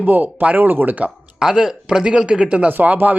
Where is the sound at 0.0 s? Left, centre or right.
Right.